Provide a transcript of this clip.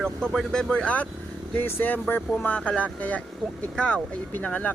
October, November at December po mga kalaki. Kaya kung ikaw ay ipinanganak